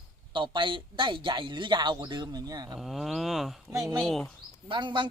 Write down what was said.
ต่อไปได้ใหญ่หรือยาวกว่าเดิมอย่างเงี้ยครับ อ๋อ ไม่ โอ้ บาง